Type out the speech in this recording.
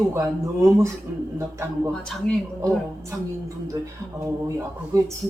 가 너무 높다는 거. 아, 장애인분들. 장애인분들. 야, 그게 진짜.